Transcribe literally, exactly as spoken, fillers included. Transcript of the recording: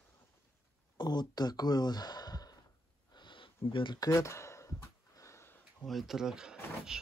Вот такой вот Bearcat Wildtrak.